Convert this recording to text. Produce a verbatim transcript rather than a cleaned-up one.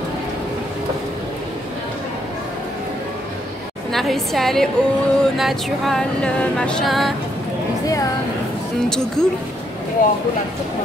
On a réussi à aller au Natural machin muséum. Trop cool.